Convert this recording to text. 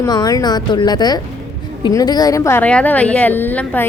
മാളിനകത്തുള്ളത്. പിന്നൊരു കാര്യം പറയാതെ വയ്യ, എല്ലാം.